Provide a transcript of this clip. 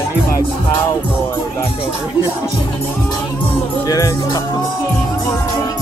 I need my cowboy back over here. Get it?